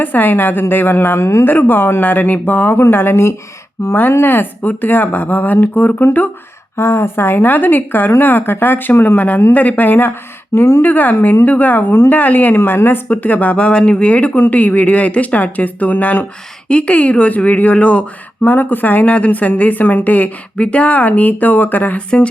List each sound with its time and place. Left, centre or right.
0.0 s speech: left
1.5 s speech: left
3.8 s speech: left
4.1 s speech: left
6.7 s speech: left